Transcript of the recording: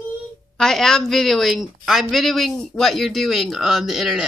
I am videoing. I'm videoing what you're doing on the internet.